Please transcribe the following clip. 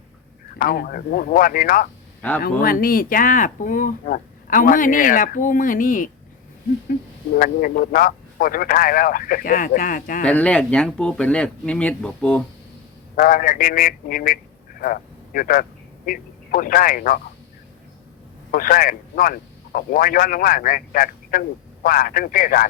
เอางวดนี้เนาะ ครับผม เอางวดนี้จ้าปู เอามื้อนี้ล่ะปูมื้อนี้ มื้อนี้มืดเนาะโอ้สุดท้ายแล้ว จ้าจ้าจ้า เป็นเลขหยังปูเป็นเลขนิมิตบ่ปู เอออยากนิมิตนิมิตอยู่แต่ผู้ชายเนาะผู้ชายนอนหัวย้อนลงมาไหมจากทั้งฟ้าทั้งเพดาน